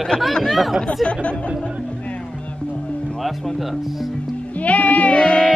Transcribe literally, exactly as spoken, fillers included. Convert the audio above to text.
And the last one to us. Yay!